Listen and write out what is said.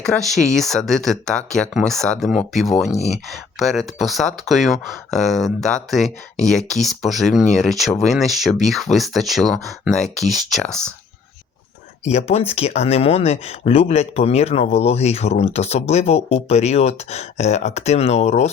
Краще її садити так, як ми садимо півонії. Перед посадкою дати якісь поживні речовини, щоб їх вистачило на якийсь час. Японські анемони люблять помірно вологий ґрунт, особливо у період активного росту.